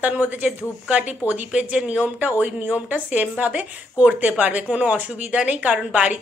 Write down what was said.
মধ্যে যে ধূপকাঠি প্রদীপের যে নিয়মটা, ওই নিয়মটা সেমভাবে করতে পারবে, কোনো অসুবিধা নেই। কারণ বাড়ি।